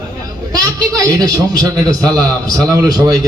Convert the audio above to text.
তা আপনি কই? এটা সংসার না, এটা সালাম। সালাম হলো সবাইকে।